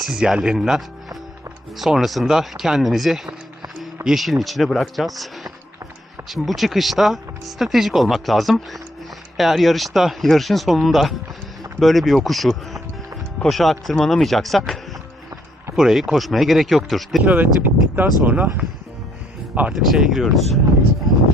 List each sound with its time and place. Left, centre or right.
0.0 s speech: centre
17.3 s speech: right
19.7 s speech: centre